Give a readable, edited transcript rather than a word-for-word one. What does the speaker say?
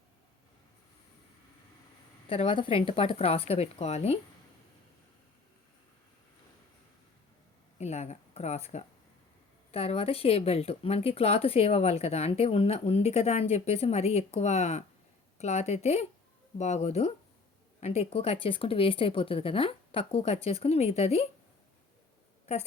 తర్వాత front part క్రాస్గా పెట్టుకోవాలి, ఇలాగా క్రాస్గా. తర్వాత షేప్ బెల్ట్, మనకి క్లాత్ సేవ్ అవ్వాలి కదా, అంటే ఉంది కదా అని చెప్పేసి మరీ ఎక్కువ క్లాత్ అయితే బాగోదు, అంటే ఎక్కువ కట్ చేసుకుంటే వేస్ట్ అయిపోతుంది కదా. తక్కువ కట్ చేసుకుని మిగతాది.